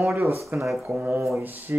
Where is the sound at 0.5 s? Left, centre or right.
Right.